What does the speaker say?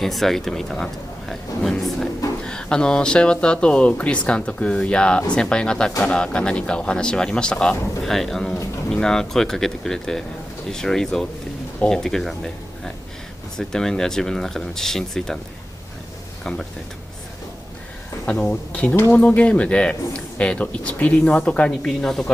点数上げてもいいかなと、はい、思います。はい。試合終わった後、クリス監督や先輩方からか何かお話はありましたか？はい、みんな声かけてくれて、優勝いいぞって言ってくれたんで、はい、そういった面では自分の中でも自信ついたんで、はい、頑張りたいと思います。昨日のゲームで、1ピリの後か2ピリの後か。